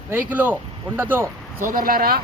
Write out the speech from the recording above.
Vehicle ఉండదు సోదరులారా.